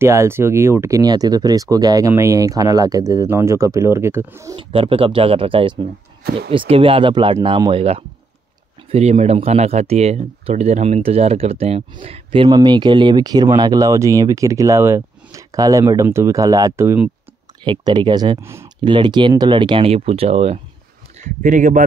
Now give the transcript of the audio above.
आलसी होगी, उठ के नहीं आती, तो फिर इसको क्या है कि मैं यहीं खाना ला के दे देता हूँ, जो कपिल और के घर पे कब्जा कर रखा है इसने, इसके भी आधा प्लाट नाम होएगा। फिर ये मैडम खाना खाती है, थोड़ी देर हम इंतज़ार करते हैं। फिर मम्मी के लिए भी खीर बना के लाओ जी, ये भी खीर खिलाओ है, खा ले मैडम तू भी खा ले, आज तो भी एक तरीके से लड़की है ना तो लड़कियाँ की पूजा हुए। फिर इसके बाद।